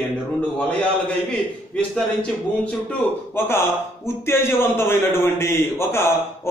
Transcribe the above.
రెండు వలయాలుగా ఇవి విస్తరించి భూమి చుట్టూ ఒక ఉత్తేజవంతమైనటువంటి ఒక